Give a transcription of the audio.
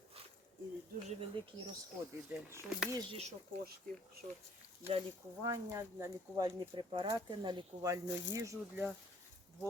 І дуже великий розход іде, що їжі, що коштів, що для лікування, на лікувальні препарати, на лікувальну їжу для двох.